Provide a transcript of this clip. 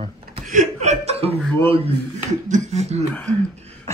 What the fuck?